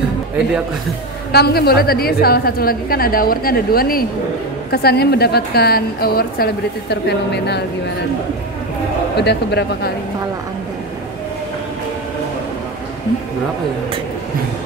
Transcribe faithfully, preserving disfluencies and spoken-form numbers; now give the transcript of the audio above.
Eh, dia aku. Kak, mungkin boleh tadi salah satu lagi kan ada awardnya ada dua nih. Kesannya mendapatkan award selebriti terfenomenal gimana? Udah keberapa kali? Kala Anda. Hmm? Berapa ya?